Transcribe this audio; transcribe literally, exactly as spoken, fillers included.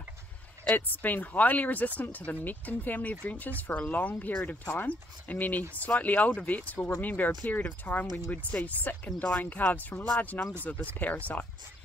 It's been highly resistant to the Mectin family of drenches for a long period of time, and many slightly older vets will remember a period of time when we'd see sick and dying calves from large numbers of this parasite.